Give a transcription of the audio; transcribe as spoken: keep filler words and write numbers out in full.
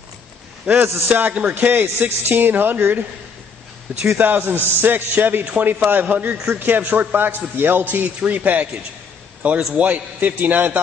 This is stock number K sixteen hundred, the two thousand six Chevy twenty-five hundred crew cab short box with the L T three package. Color is white, fifty-nine thousand.